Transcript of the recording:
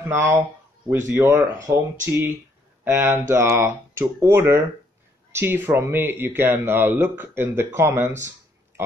Now with your home tea, and to order tea from me, you can look in the comments.